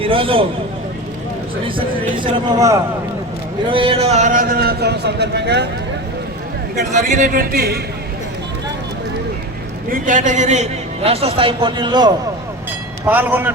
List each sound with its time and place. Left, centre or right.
0.0 s a man's voice: right
1.6 s a man's voice: right
6.7 s a man's voice: right
9.9 s a man's voice: right; by 12.1 s centre
13.1 s a man's voice: centre